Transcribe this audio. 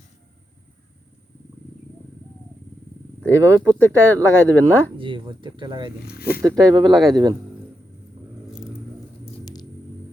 তো এইভাবে প্রত্যেকটা লাগাই দেবেন না? জি, প্রত্যেকটা লাগাই দেন। প্রত্যেকটা এইভাবে লাগাই দেবেন।